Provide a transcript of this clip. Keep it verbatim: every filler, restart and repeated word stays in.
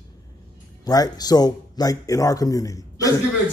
Right? So, like in our community. Let's give an